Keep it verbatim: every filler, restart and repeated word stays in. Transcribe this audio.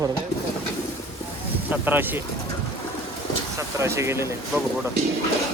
सतराशे, सतराशे गेलेले. बघू पुढं.